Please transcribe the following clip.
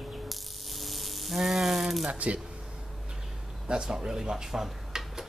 And that's it. That's not really much fun.